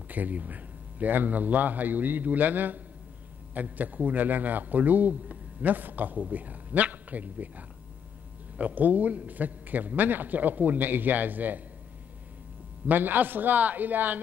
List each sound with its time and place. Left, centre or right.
0.1 s a man's voice: right
12.8 s a man's voice: right